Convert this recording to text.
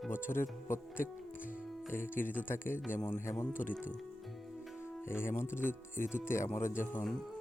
বছরের প্রত্যেক এক একটি ঋতু থাকে, যেমন হেমন্ত ঋতু। এই হেমন্ত ঋতুতে আমরা যখন